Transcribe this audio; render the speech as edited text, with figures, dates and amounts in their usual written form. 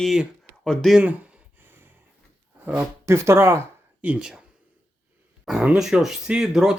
І 1,5 інча. Ну що ж, всі дроти.